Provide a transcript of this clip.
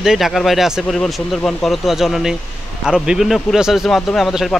দেই। ঢাকার বাইরে আছে পরিবহন, সুন্দরবন, করতোয়া, জননী, আরও বিভিন্ন কুরিয়ার সার্ভিসের মাধ্যমে আমাদের শাড়ি।